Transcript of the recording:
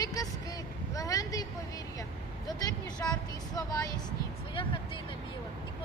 Казки, легенди і повір'я, дотепні жарти і слова ясні. Своя хатина біла і.